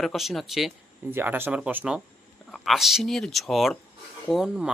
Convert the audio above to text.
question হচ্ছে যে 28 নম্বর প্রশ্ন, আশ্বিনের ঝড় কোন